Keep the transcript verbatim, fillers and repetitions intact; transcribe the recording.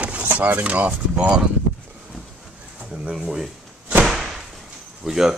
Siding off the bottom, and then we we got